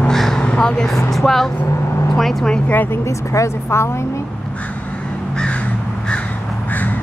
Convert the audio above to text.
August 12th, 2023. I think these crows are following me.